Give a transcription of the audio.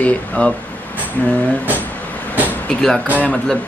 आप एक इलाका है, मतलब।